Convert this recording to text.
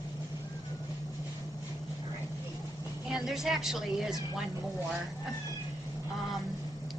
All right. And there's actually is one more.